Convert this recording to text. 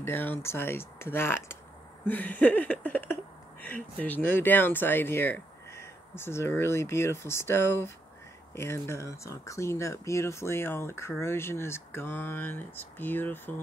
Downside to that. There's no downside here. This is a really beautiful stove, and it's all cleaned up beautifully. All the corrosion is gone. It's beautiful.